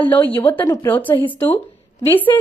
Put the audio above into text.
యువతను ప్రోత్సహిస్తూ విశేష.